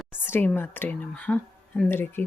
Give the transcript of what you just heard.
శ్రీమాత్రే నమః. అందరికీ.